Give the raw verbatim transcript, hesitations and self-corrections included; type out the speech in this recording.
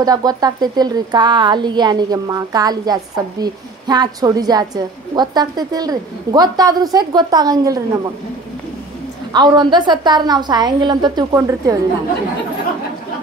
ಹೋದಾಗ ಗೊತ್ತಾಗ್ತೈತಿಲ್ರಿ, ಕಾ ಅಲ್ಲಿಗೆ ಅನಿಗೆಮ್ಮ ಕಾಲಿ ಜಾಚ ಸಬ್ಬಿ ಹ್ಯಾಚ್ ಚೋಡಿ ಜಾಚ ಗೊತ್ತಾಗ್ತೈತಿಲ್ರಿ. ಗೊತ್ತಾದ್ರೂ ಸಹಿತ ಗೊತ್ತಾಗಂಗಿಲ್ಲ ರೀ ನಮಗೆ. ಅವ್ರು ಒಂದೇ ಸತ್ತಾರ, ನಾವು ಸಾಯಂಗಿಲ್ಲ ಅಂತ ತಿಳ್ಕೊಂಡಿರ್ತೇವೆ ರೀ ನಾವು.